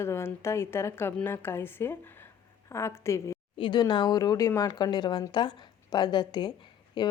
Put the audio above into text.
ಅಂತ ಈ ಥರ ಕಬ್ಬನ್ನ ಕಾಯಿಸಿ ಹಾಕ್ತೀವಿ. ಇದು ನಾವು ರೂಢಿ ಮಾಡ್ಕೊಂಡಿರುವಂಥ ಪದ್ಧತಿ.